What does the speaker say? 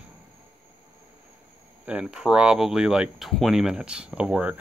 And probably like 20 minutes of work.